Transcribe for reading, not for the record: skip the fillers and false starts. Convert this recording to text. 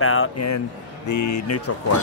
Out in the neutral court.